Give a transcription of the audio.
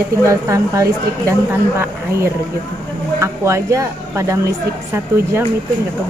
Tinggal tanpa listrik dan tanpa air gitu. Aku aja padam listrik 1 jam itu nggak.